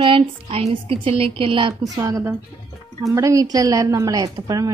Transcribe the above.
Friends, highness കിച്ചണിലേക്ക് എല്ലാവർക്കും സ്വാഗതം. നമ്മുടെ വീട്ടിലെല്ലാവരും നമ്മൾ ഏത്തപ്പഴം.